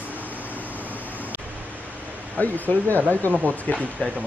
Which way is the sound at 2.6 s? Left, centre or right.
Left.